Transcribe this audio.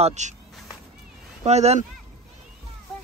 Bye then.